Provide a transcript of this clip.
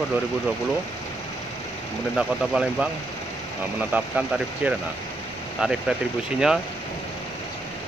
2020, pemerintah Kota Palembang menetapkan tarif KIR. Nah, tarif retribusinya.